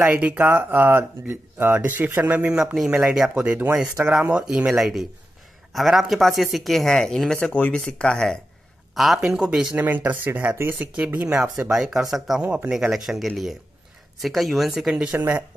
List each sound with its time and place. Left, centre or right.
0.0 s speech: centre
7.3 s speech: centre
9.8 s speech: right; by 15.0 s centre
15.0 s speech: right